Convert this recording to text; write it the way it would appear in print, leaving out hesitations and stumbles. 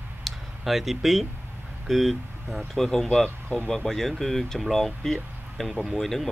ហើយទី2គឺធ្វើ homework។ Homework របស់យើងគឺចម្លងពាក្យទាំង6ហ្នឹង។